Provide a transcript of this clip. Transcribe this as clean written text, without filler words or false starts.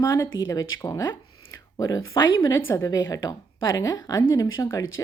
தீயில வச்சுக்கோங்க. ஒரு 5 மினிட்ஸ் அது வேகட்டும். பாருங்கள், 5 நிமிஷம் கழித்து.